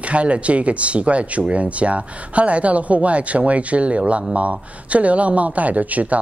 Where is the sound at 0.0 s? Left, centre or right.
Right.